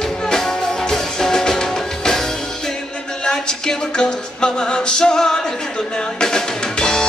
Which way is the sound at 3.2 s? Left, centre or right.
Centre.